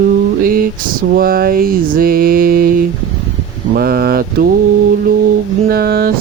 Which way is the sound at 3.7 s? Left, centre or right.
Right.